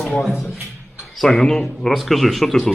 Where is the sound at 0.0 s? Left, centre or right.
Centre.